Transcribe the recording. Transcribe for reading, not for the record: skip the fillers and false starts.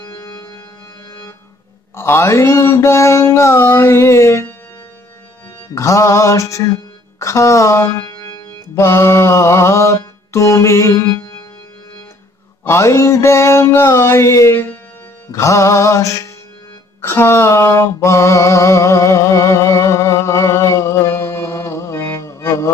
আইল ডাঙায়ে ঘাস খাবা তুমি, আইল ডাঙায়ে ঘাস খাবা।